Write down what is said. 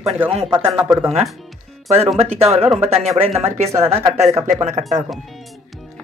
பண்ணிக்கோங்க. உங்கள் பத்தம்னா போட்டுக்கோங்க. இப்போ அது ரொம்ப திக்காகவும் இருக்கும், ரொம்ப தண்ணியாக கூட இந்த மாதிரி பேஸ்ட் வந்தால் தான் கரெக்டாக இதுக்கு அப்ளை பண்ண கரெக்டாக இருக்கும்.